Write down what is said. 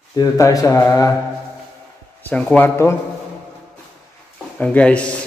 Dito tayo sa isang kwarto. Ayan guys.